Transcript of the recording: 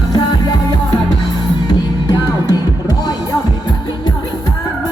ชายาวยาวละกัน ยิงยาวยิงร้อยยาวไปกันยิงยาวละกัน